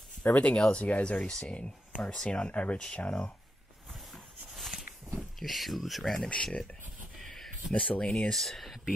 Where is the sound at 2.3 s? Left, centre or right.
Left.